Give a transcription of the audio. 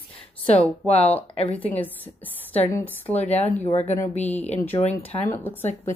So while everything is starting to slow down, you are going to be enjoying time, it looks like, with